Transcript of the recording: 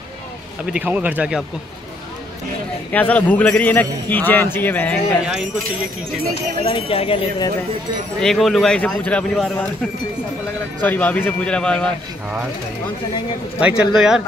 अभी दिखाऊंगा घर जाके आपको। यहाँ साला भूख लग रही है ना, की चैन चाहिए भयंकर। यहाँ इनको चाहिए की चैन, पता नहीं क्या क्या लेते रहते हैं। एक वो लुगाई से पूछ रहा है अपनी बार बार, सॉरी भाभी से पूछ रहा है बार बार। हाँ सही। भाई चल लो यार।